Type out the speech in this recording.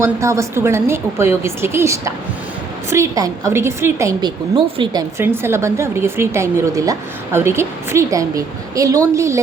ವಸ್ತುಗಳನ್ನೇ ಉಪಯೋಗಿಸಲಿಕ್ಕೆ ಇಷ್ಟ. Free time, ಅವರಿಗೆ free time ಬೇಕು. No free time. Friends ಎಲ್ಲ ಬಂದರೆ ಅವರಿಗೆ ಫ್ರೀ ಟೈಮ್ ಇರೋದಿಲ್ಲ, ಅವರಿಗೆ ಫ್ರೀ ಟೈಮ್ ಬೇಕು. A lonely.